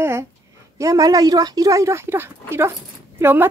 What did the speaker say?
야, 말라, 이리 와, 이리 와, 이리 와, 이리 와, 이리 와. 이리 엄마.